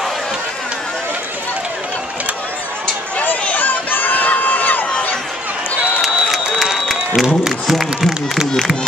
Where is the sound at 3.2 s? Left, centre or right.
Left.